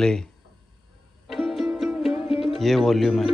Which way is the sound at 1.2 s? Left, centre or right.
Centre.